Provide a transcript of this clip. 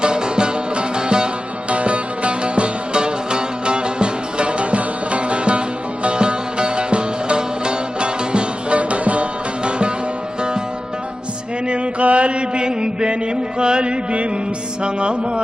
Senin kalbin benim kalbim sana.